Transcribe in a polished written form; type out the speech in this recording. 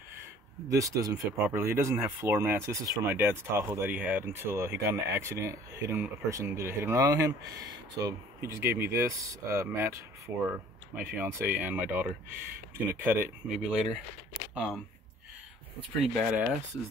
This doesn't fit properly. It doesn't have floor mats. This is for my dad's Tahoe that he had until he got in an accident. A person did a hit and run on him. So he just gave me this mat for my fiance and my daughter. I'm just gonna cut it maybe later. What's pretty badass is